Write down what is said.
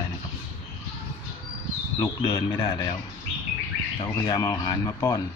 นะครับ ลุกเดินไม่ได้แล้ว เราก็พยายามเอาอาหารมาป้อน